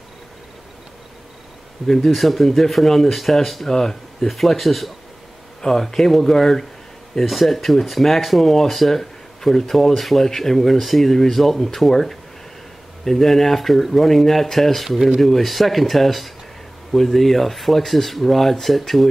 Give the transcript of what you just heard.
We're going to do something different on this test. The Flexsys cable guard is set to its maximum offset for the tallest fletch, and we're going to see the resultant torque. And then after running that test, we're going to do a second test with the Flexsys rod set to